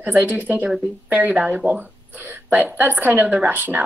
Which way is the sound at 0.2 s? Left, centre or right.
Right.